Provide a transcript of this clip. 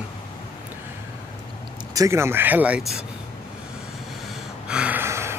Taking out my headlights.